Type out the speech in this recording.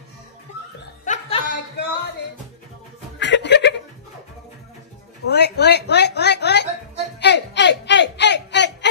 I got it. Wait, wait, wait, wait, wait. Hey, hey, hey, hey, hey, hey.